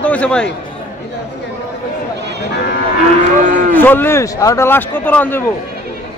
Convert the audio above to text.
কত হয়েছে ভাই? 40। আর এটা লাস্ট কত রান যাবো?